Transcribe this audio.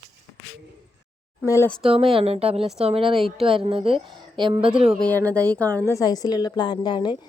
മെലസ്തോമയാണ് കേട്ടോ. മെലസ്തോമയുടെ റേറ്റ് വരുന്നത് 80 രൂപയാണ്. അതാ ഈ കാണുന്ന സൈസിലുള്ള പ്ലാന്റാണ്.